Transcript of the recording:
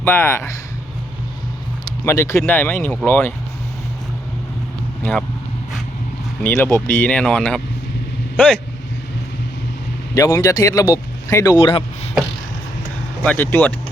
ว่า มันจะขึ้นได้ไหมนี่หกล้อนี่ นะครับ นี่ระบบดีแน่นอนนะครับ เฮ้ย เดี๋ยวผมจะเทสระบบให้ดูนะครับ ว่าจะจวด